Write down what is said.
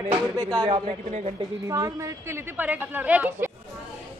आपने कितने घंटे की नींद ली? 5 मिनट के लिए थी, पर एक लड़का।